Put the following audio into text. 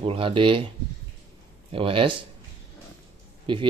Full HD EOS. PV.